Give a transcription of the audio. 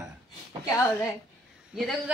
क्या हो रहा है ये देखो।